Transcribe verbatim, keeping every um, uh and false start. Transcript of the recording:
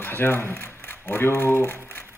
가장 어려.